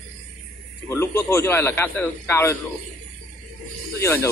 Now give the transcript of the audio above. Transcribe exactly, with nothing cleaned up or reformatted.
Chỉ một lúc nữa thôi chỗ này là cát sẽ cao lên rất là nhiều.